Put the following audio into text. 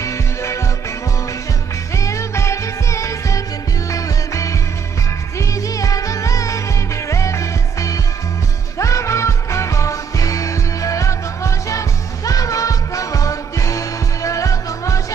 The locomotion. Little baby sister can do with me. It's easier than learning your ABC. Come on, come on, do the locomotion. Come on, come on, do the locomotion.